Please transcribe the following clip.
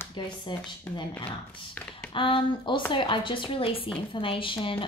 Go search them out. Also, I've just released the information.